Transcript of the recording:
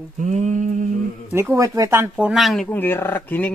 Niku wit-witan ponang niku nggih regine.